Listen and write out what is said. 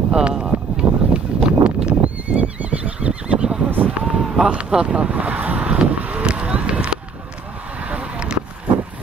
Oh.